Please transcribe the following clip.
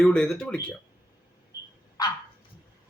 ചെയ്തിട്ട് വിളിക്കാം. ആ.